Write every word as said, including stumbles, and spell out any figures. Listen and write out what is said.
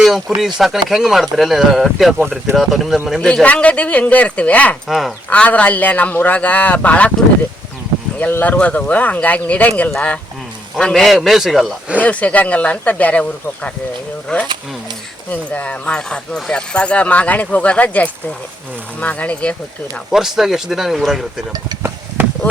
ಒಂದ್ ಕುರಿ ಸಾಕಾಣಿಕೆ ಹೆಂಗ್ ಮಾಡ್ತೀರಿ? ಅಲ್ಲಿ ಹಟ್ಟಿ ಹಾಕೊಂಡಿರ್ತೀರಾ ಅಥವಾ ನಿಮ್ದು ನಿಮ್ದೇ? ಈಗ ಹೆಂಗದೀವಿ ಹೆಂಗ ಇರ್ತೀವಿ. ಹಾ. ಆದ್ರ ಅಲ್ಲೇ ನಮ್ಮ ಊರಾಗ ಬಾಳ ಕುರಿ ರೀ, ಎಲ್ಲರೂ ಅದವು. ಹಂಗಾಗಿ ನೀಡಂಗಿಲ್ಲ. ಹ್ಮ್ ಮೇ ಮೇವ್ ಸಿಗಲ್ಲ. ನೀವು ಸಿಗಂಗಿಲ್ಲ ಅಂತ ಬೇರೆ ಊರಿಗೆ ಹೋಗ್ತಾರ್ರಿ ಇವ್ರು. ಹಿಂಗ ಮಾಡ್ತಾರ ನೋಡ್ರಿ. ಅತ್ತಾಗ ಮಾಗಾಣಿಗೆ ಹೋಗೋದ ಜಾಸ್ತಿ ರೀ. ಮಾಗಾಣಿಗೆ ಹೋಗ್ತೀವಿ ನಾವು. ವರ್ಷದಾಗ ಎಷ್ಟು ದಿನ ನೀವು ಊರಾಗಿರ್ತೀರಿ ಅಮ್ಮ?